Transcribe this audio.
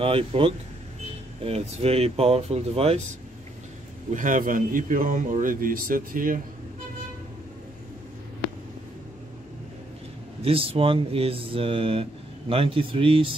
iProg. It's a very powerful device. We have an EEPROM already set here. This one is 93